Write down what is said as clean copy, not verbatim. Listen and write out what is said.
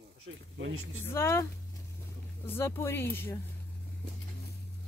За Запоріжжя.